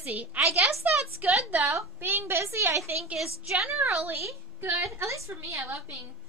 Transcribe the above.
I guess that's good, though. Being busy, I think, is generally good. At least for me, I love being